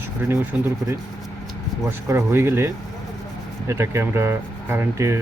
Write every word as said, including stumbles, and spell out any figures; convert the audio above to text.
করে নেব সুন্দর করে। ওয়াশ করা হয়ে গেলে এটাকে আমরা কারেন্টের।